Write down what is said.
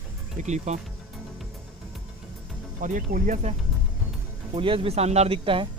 एक लीफा। और ये कोलियस है, कोलियस भी शानदार दिखता है।